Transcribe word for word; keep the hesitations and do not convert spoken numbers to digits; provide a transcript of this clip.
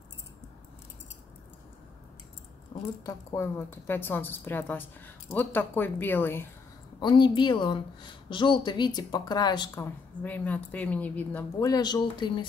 Вот такой вот. Опять солнце спряталось. Вот такой белый. Он не белый, он желтый, видите, по краешкам. Время от времени видно более желтые места.